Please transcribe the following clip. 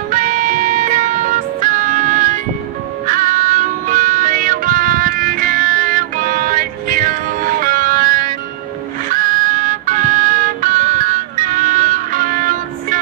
Little star, how I wonder what you are. Up above the world.